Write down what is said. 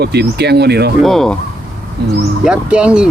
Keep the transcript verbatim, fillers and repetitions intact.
ตีนแกงวันนี้เนาะ โอ้ อืม อยากแกงอี